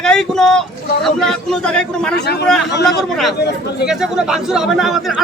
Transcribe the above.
জায়গায় কোনো হামলা, কোনো জায়গায় কোনো মানুষের উপরে হামলা করবো না, ঠিক আছে? কোনো ভাঙচুর হবে না আমাদের।